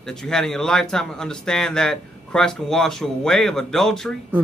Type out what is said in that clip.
that you had in your lifetime. Understand that Christ can wash you away of adultery.